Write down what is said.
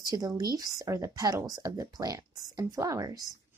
To the leaves or the petals of the plants and flowers.